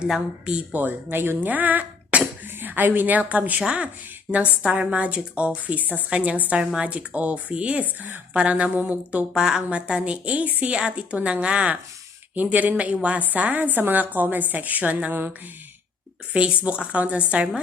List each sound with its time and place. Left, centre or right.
0.7 s a woman's voice: right
9.3 s a woman's voice: centre; by 15.3 s right
16.3 s a woman's voice: centre